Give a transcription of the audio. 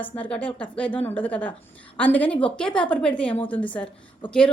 చేస్తున్నారు కాబట్టి వాళ్ళకి టఫ్గా ఇద్దామని ఉండదు కదా. అందుకని ఒకే పేపర్ పెడితే ఏమవుతుంది సార్? ఒకే.